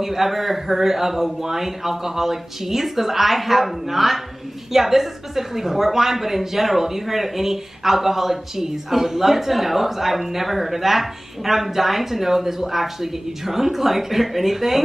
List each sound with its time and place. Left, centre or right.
0.0 s a woman's voice: centre